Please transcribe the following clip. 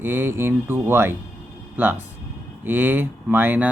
A into y plus A minus.